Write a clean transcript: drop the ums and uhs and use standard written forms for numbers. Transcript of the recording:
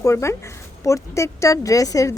করবেন। প্রত্যেকটা ড্রেসের।